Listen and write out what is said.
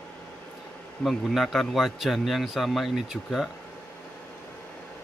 Menggunakan wajan yang sama ini juga.